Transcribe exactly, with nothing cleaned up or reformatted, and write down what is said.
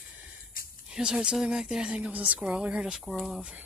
Just heard something back there. I think it was a squirrel. We heard a squirrel over.